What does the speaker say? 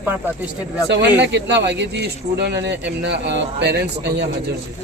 પણ પ્રતિષ્ઠિત વ્યક્તિ. સવારના કેટલા વાગ્યેથી સ્ટુડન્ટ અને એમના પેરેન્ટ્સ અહીંયા હાજર છે?